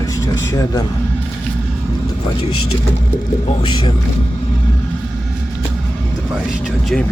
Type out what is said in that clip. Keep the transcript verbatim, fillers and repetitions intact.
dwadzieścia siedem, dwadzieścia osiem, dwadzieścia dziewięć.